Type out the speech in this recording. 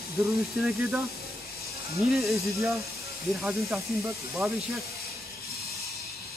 Di rûniştinekê de Mîrê Êzidiya Mîr Hazim Tehsîn Beg û Babê Şêx.